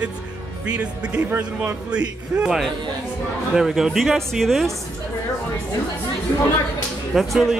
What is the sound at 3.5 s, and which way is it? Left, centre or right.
Speech, centre.